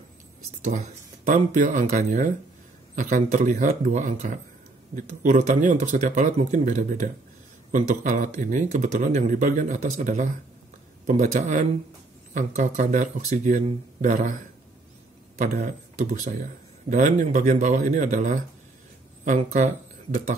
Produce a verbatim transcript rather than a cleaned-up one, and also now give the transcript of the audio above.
Setelah tampil angkanya, akan terlihat dua angka. Gitu. Urutannya untuk setiap alat mungkin beda-beda. Untuk alat ini, kebetulan yang di bagian atas adalah pembacaan angka kadar oksigen darah pada tubuh saya. Dan yang bagian bawah ini adalah angka detak.